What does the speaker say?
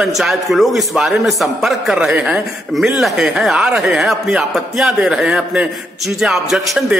पंचायत के लोग इस बारे में संपर्क कर रहे हैं, मिल रहे हैं, आ रहे हैं, अपनी आपत्तियां दे रहे हैं, अपने चीजें ऑब्जेक्शन दे।